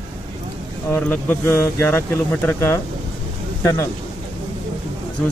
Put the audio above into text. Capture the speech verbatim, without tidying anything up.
और लगभग ग्यारह किलोमीटर का टनल। जो।